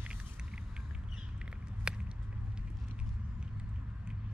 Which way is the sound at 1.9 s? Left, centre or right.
Centre.